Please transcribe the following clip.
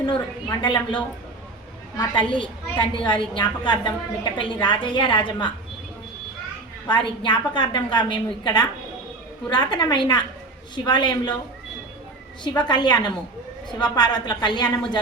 మండలంలో మా తల్లి తండ్రి గారి జ్ఞాపకార్థం మిట్టపల్లి రాజయ్య రాజమ్మ వారి జ్ఞాపకార్థంగా మేము ఇక్కడ పురాతనమైన శివాలయంలో శివ కళ్యాణము, శివపార్వతుల కళ్యాణము.